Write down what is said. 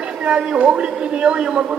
ಆಗಿ ಹೋಗ್ಲಿಕ್ಕಿದೆಯೋ ಈ ಮಗು.